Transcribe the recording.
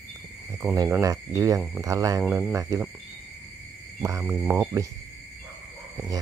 Con này nó nạt dưới ăn, mình thả lan nên nó nạt dữ lắm. 31 đi. Cả nhà.